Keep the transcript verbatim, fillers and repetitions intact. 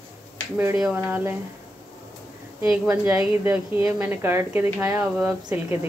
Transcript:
Video बना लें, एक बन जाएगी। देखिए मैंने काट के दिखाया, अब अब सिल के दिखाया।